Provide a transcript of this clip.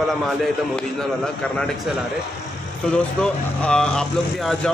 वाला माल है, एकदम ओरिजिनल वाला, कर्नाटक से ला रहे। तो दोस्तों आप लोग भी आ जाओ।